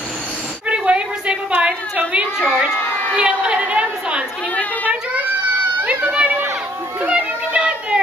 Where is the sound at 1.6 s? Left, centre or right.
Right.